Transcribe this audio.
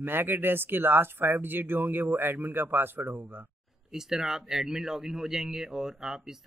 Mac address के last 5 digit जो होंगे वो एडमिन का पासवर्ड होगा। इस तरह आप एडमिन लॉगिन हो जाएंगे और आप इस।